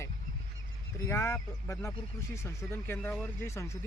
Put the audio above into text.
तर या बदनापूर कृषी संशोधन केंद्रावर जे संशोधित.